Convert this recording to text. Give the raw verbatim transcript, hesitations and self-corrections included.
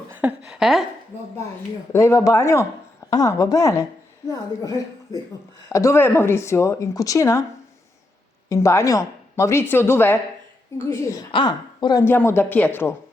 Eh? Va a bagno. Lei va a bagno? Ah, va bene. No, dico, però, dico. A dov'è Maurizio? In cucina? In bagno? Maurizio, dov'è? In cucina. Ah, ora andiamo da Pietro.